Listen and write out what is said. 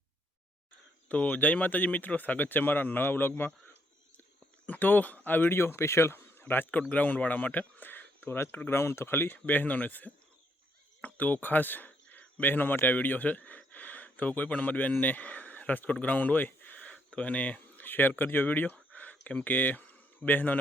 તો જય માતાજી મિત્રો, સ્વાગત છે મારા નવા વ્લોગમાં. તો આ વિડીયો સ્પેશિયલ રાજકોટ ગ્રાઉન્ડવાળા માટે. તો રાજકોટ ગ્રાઉન્ડ તો ખાલી બહેનોને જ છે, તો ખાસ બહેનો માટે આ વિડીયો છે. તો કોઈ પણ અમારી બહેનને રાજકોટ ગ્રાઉન્ડ હોય તો એને શેર કરજો વિડીયો, કેમ કે બહેનોને.